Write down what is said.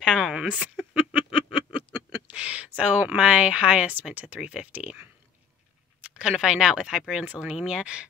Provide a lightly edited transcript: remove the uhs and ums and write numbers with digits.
pounds. So my highest went to 350. Come to find out with hyperinsulinemia,